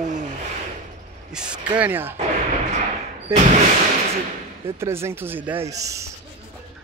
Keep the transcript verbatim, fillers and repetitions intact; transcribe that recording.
Scania P trezentos e dez.